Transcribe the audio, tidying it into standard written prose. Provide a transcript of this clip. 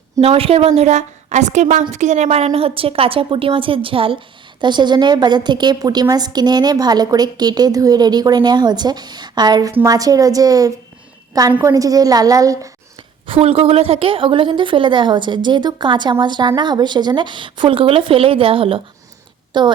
নমস্কার বন্ধুরা, আজকে মাংস কিচেনে বানানো হচ্ছে কাঁচা পুঁটি মাছের ঝাল। তো সেজন্য বাজার থেকে পুঁটি মাছ কিনে এনে ভালো করে কেটে ধুয়ে রেডি করে নেওয়া হচ্ছে। আর মাছের ওই যে কানকো নিচে যে লাল লাল ফুলকোগুলো থাকে ওগুলো কিন্তু ফেলে দেওয়া হচ্ছে। যেহেতু কাঁচা মাছ রান্না হবে সেজন্য ফুলকোগুলো ফেলেই দেওয়া হলো। তো।